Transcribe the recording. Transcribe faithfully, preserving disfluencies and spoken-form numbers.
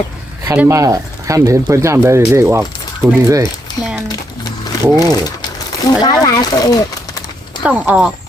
คันมาคันเห็นเพิ่นย่ำได้เลขออกตัวนี้เลย แม่น โอ้ มันก็หลายตัวเอก ต้องออก